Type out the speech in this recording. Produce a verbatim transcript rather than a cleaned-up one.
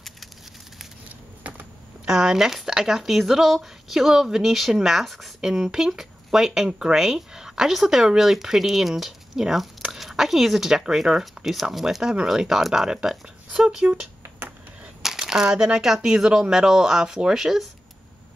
Uh, next, I got these little cute little Venetian masks in pink, white, and gray. I just thought they were really pretty and, you know, I can use it to decorate or do something with. I haven't really thought about it, but so cute. Uh, then I got these little metal, uh, flourishes.